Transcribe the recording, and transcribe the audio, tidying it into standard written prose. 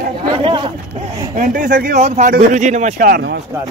Entry sir की बहुत फाड़। गुरुजी नमस्कार। नमस्कार।